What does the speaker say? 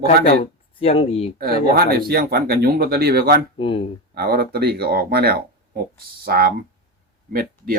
บ่ทันได้ เขาเจ้าเสี่ยงดี เออ บ่ทันได้เสี่ยงฝันก็หยุมลอตเตอรี่ไว้ก่อน เอาลอตเตอรี่ก็ออกมาแล้ว 63 เม็ดเดียว